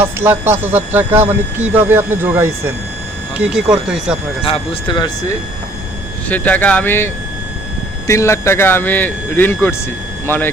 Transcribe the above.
5,05,000 টাকা মানে কিভাবে আপনি যোগাইছেন, কি কি করতে হয়েছে আপনার কাছে? হ্যাঁ, বুঝতে পারছি। সে টাকা আমি 3 লাখ টাকা আমি ঋণ করছি, মানে।